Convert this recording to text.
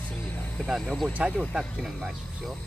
습니다. 그다음 너무 자주 닦지는 마십시오.